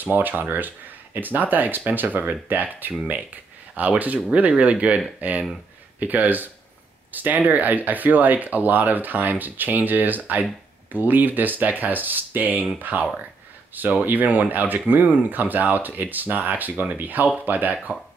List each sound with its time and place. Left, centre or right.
0.0 s speech: right
14.0 s speech: right